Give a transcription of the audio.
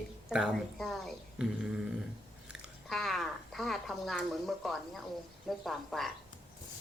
ตาม ใช่ อืมอืมอืม ถ้าทำงานเหมือนเมื่อก่อนเนี้ยโอ้ไม่ต่ำกว่า